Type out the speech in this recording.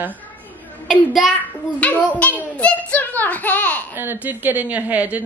And that was not real. It did on my hair. And it did get in your hair, didn't